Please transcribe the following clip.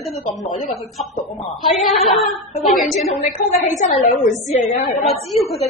得到咁耐，因為佢吸毒啊嘛。係啊，佢話完全同 Nicole 嘅氣質係兩回事嚟嘅。佢話只要佢嘅。